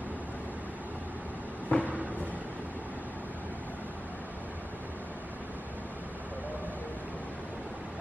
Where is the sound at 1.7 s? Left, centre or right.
Left.